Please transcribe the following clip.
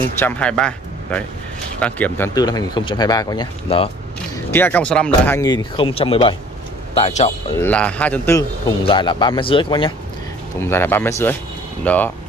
2023. Đấy, đăng kiểm tháng 4 năm 2023 các bác nhé. Đó. Kia K165 đời 2017, tải trọng là 2,4 tấn, thùng dài là 3,5 m các bác nhé. Thùng dài là 3,5 m. Đó.